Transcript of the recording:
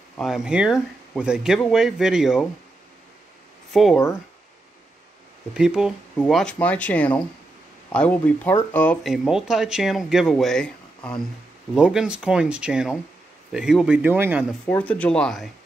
I am here with a giveaway video for the people who watch my channel. I will be part of a multi-channel giveaway on Logan's Coins channel that he will be doing on the 4th of July.